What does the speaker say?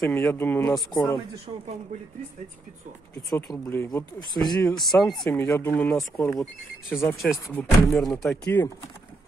Я думаю, на скоро... Самые дешевые, по-моему, были 300, эти 500. 500 рублей. Вот в связи с санкциями, я думаю, на скоро вот все запчасти будут примерно такие.